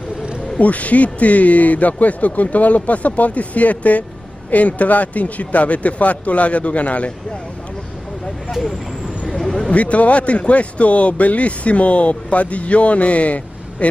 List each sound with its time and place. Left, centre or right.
0.6 s a man's voice: left
8.5 s speech: centre
9.4 s a sound: centre
9.7 s a man's voice: left